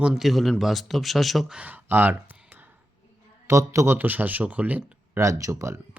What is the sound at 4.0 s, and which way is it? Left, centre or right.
Speech, right.